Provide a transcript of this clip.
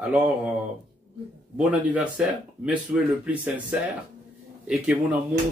Alors, bon anniversaire, mes souhaits le plus sincères, et que mon amour